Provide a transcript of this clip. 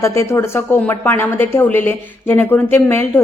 आता ते थोडंसं कोमट पाण्यामध्ये ठेवलेले जेणेकरून ते मेल्ट होईल.